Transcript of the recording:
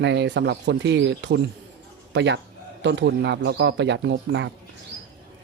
ในสำหรับคนที่ทุน ประหยัดต้นทุนนะครับ แล้วก็ประหยัดงบนะครับ